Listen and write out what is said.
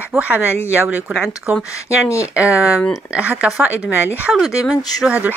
بحبوحه ماليه ولا يكون عندكم يعني هكا فائض مالي، حاولوا دائما تشرو هادو.